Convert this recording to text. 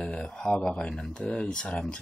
화가가 있는데 이 사람.